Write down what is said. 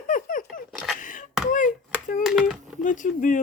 Ой, це вони начудили.